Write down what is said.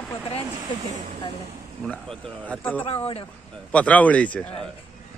पत्र्यांचे. म्हूण आतां पत्रावळ्यो. पत्रावळीचे.